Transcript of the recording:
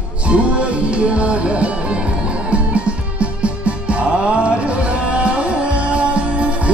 추억이여라. 아련한.